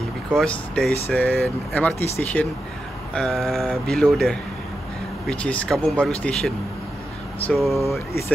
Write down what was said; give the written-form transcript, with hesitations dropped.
Because there is an MRT station below there, which is Kampung Baru Station. So it's